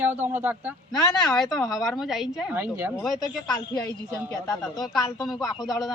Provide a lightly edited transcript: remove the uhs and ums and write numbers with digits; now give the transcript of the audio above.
આવતો હમણાં તાકતા? ના ના, હવે તો હવારમાં જ આવીને જાય એમ તો. આઈને જાય એમ? હવે તો કે કાલથી આવી જશે એમ કહેતા હતા, તો કાલ તો મેં કહ્યું આખો દાડો.